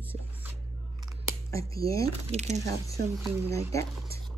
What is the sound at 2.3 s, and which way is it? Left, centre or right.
Speech, right.